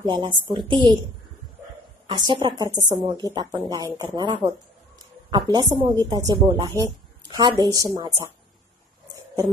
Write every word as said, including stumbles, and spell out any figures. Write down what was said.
आपल्याला स्फूर्ती येईल अशा प्रकारचं समूहगीत आपण गायन करणार आहोत. आपल्या समूहगीताचे बोल आहेत हा देश माझा. तर.